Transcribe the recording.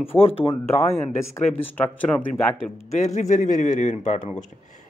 Fourth one, draw and describe the structure of the bacteria. Very very very very very important question.